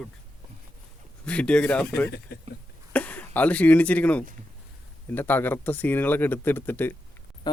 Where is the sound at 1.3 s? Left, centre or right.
Centre.